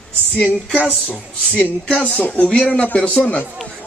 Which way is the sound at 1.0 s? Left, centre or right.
Left.